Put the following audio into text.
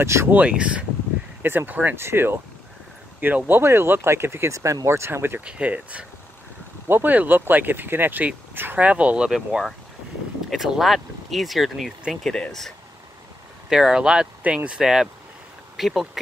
A choice is important too. You know, what would it look like if you can spend more time with your kids? What would it look like if you can actually travel a little bit more? It's a lot easier than you think it is. There are a lot of things that people